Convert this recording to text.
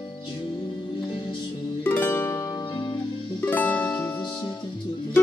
Jura, sou eu, o cara que você tanto.